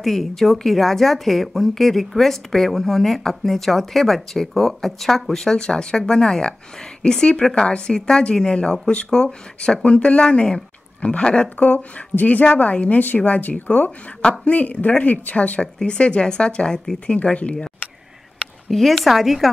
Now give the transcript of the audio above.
जो कि राजा थे, उनके रिक्वेस्ट पे उन्होंने अपने चौथे बच्चे को अच्छा कुशल शासक बनाया। इसी प्रकार सीता जी ने लवकुश को, शकुंतला ने भरत को, जीजाबाई ने शिवाजी को अपनी दृढ़ इच्छा शक्ति से जैसा चाहती थी गढ़ लिया। ये सारी।